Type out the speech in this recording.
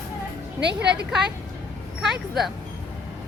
Nehir hadi kay. Kay kızım.